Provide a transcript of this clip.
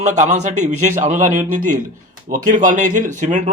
कामांसाठी विशेष अनुदान योजनेतील वकील कॉलनी येथील सिमेंट.